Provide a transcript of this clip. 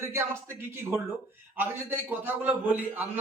আমার সাথে কি কি ঘটলো, আমি যদি এই কথাগুলো বলি।